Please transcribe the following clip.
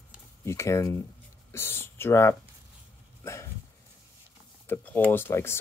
You can strap the poles like so.